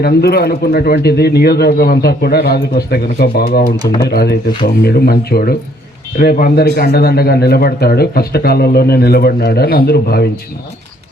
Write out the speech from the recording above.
అందరూ అనుకున్నటువంటిది నియోజకవర్గం అంతా కూడా రాజుకు వస్తే కనుక బాగా ఉంటుంది, రాజు అయితే సౌమ్యుడు, మంచోడు, రేపు అందరికీ అండదండగా నిలబడతాడు, కష్టకాలంలోనే నిలబడినాడు అని అందరూ భావించినారు.